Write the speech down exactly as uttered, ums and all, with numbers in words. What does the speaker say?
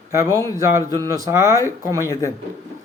এবং যার জন্য চায় কমাইয়ে দেন।